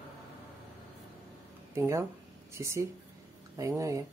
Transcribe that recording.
Tinggal sisi lainnya ya.